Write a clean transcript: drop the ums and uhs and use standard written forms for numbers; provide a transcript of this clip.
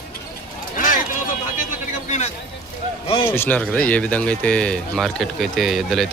చూసినారు కదా ఏ విధంగా అయితే మార్కెట్కి అయితే ఎద్దులైతే.